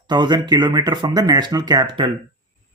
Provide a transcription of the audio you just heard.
Thousand kilometer from the national capital.